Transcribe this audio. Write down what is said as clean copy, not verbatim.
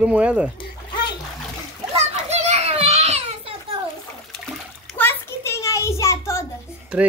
Moeda. Ai, eu tô procurando essa bolsa. Quantas que tem aí já todas? 3.